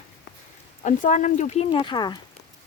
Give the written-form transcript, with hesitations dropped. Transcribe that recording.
ออนซอนนำยุพินเนี่ยค่ะ